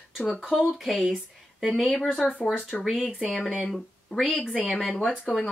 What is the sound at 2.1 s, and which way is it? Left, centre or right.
Speech, left.